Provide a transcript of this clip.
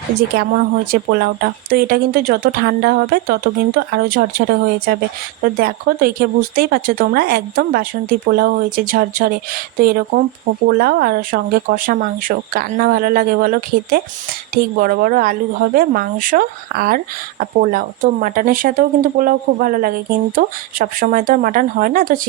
যে কেমন হয়েছে পোলাওটা। তো এটা কিন্তু যত ঠান্ডা হবে তত কিন্তু আরও ঝরঝরে হয়ে যাবে। তো দেখো, তো এখে বুঝতেই পারছো তোমরা, একদম বাসন্তী পোলাও হয়েছে ঝরঝরে। তো এরকম পোলাও আর সঙ্গে কষা মাংস, কার না ভালো লাগে বলো খেতে? ঠিক বড় বড় আলু হবে, মাংস আর পোলাও। তো মাটনের সাথেও কিন্তু পোলাও খুব ভালো লাগে, কিন্তু সব সময় তো আর মাটন হয় না, তো।